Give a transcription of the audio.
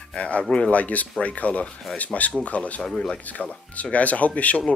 I really like this bright color. It's my school color, so I really like this color. So guys, I hope this short little